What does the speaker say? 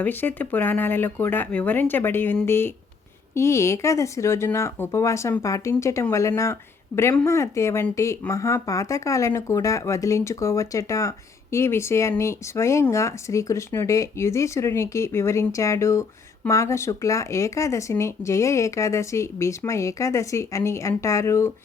భవిష్యత్తు పురాణాలలో కూడా వివరించబడి ఉంది. ఈ ఏకాదశి రోజున ఉపవాసం పాటించటం వలన బ్రహ్మహత్య వంటి మహాపాతకాలను కూడా వదిలించుకోవచ్చట. ఈ విషయాన్ని స్వయంగా శ్రీకృష్ణుడే యుధిష్ఠిరునికి వివరించాడు. మాఘశుక్ల ఏకాదశిని జయ ఏకాదశి, భీష్మ ఏకాదశి అని అంటారు.